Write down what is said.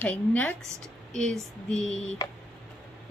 Okay, next is the